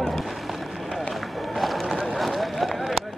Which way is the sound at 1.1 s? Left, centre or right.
Centre.